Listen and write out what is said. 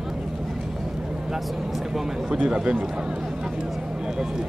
Faut dire à Ben de parler.